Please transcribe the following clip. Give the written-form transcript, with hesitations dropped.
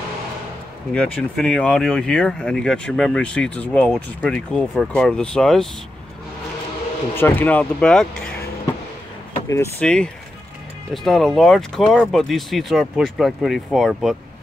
You got your Infinity audio here, and you got your memory seats as well, which is pretty cool for a car of this size. And checking out the back, you're gonna see it's not a large car, but these seats are pushed back pretty far. But